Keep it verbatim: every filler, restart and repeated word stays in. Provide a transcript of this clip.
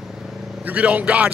You get on God's